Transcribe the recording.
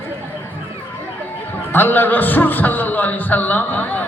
আল্লাহ রসুল সাল্লাল্লাহু আলাইহি সাল্লাম।